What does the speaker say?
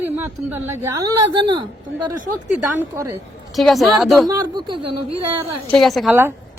মা তোমরা লাগে আল্লাহ যেন তোমরা শক্তি দান করে। ঠিক আছে। মার বুকে যেন ফিরায় রাখে। ঠিক আছে খালা।